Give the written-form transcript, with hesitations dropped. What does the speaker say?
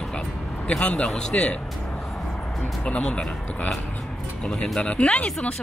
のかって判断をして、こんなもんだなとか、この辺だなとか。何その。